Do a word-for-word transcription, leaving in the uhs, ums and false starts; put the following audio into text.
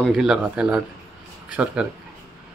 ही लगाते हैं लाइट अक्सर करके।